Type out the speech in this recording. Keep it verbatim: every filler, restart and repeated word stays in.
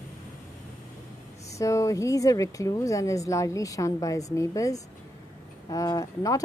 So he's a recluse and is largely shunned by his neighbors. Uh, not